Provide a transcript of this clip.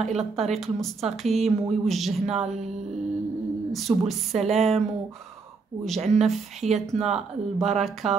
إلى الطريق المستقيم ويوجهنا لسبل السلام ويجعلنا في حياتنا البركة.